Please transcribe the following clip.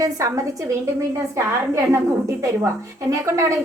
സമ്മതിച്ച് വീണ്ടും വീണ്ടും സ്റ്റാറിന്റെ എണ്ണം കൂട്ടി തരുക. എന്നെ കൊണ്ടാണ്.